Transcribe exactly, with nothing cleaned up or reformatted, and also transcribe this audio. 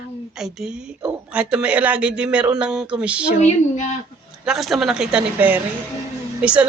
Ay di, oh, kahit na may alaga, di meron ng komisyon. Oh, yun nga. Lakas naman ang kita ni Perry. Minsan.